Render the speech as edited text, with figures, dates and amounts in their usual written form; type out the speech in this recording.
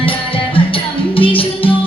വട്ടം വീശുന്നു.